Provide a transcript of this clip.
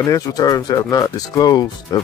Financial terms have not disclosed.